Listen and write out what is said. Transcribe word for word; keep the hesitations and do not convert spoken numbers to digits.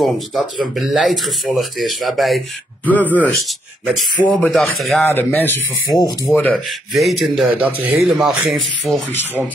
Dat er een beleid gevolgd is waarbij bewust met voorbedachte raden mensen vervolgd worden, wetende dat er helemaal geen vervolgingsgrond.